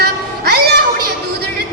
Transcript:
அல்லாஹ்வுடைய தூதரிடத்தில்.